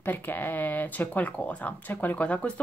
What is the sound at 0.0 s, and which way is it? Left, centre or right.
Speech, left.